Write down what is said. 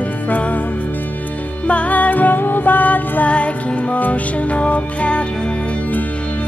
From my robot-like emotional pattern.